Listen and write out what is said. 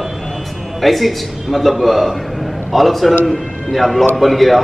ऐसी मतलब all of sudden यहाँ ब्लॉग बन गया।